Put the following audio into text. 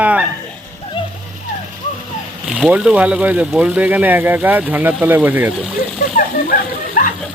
বল্টু ভালো করেছে, বল্টু এখানে একা একা ঝর্ণার তলায় বসে গেছে।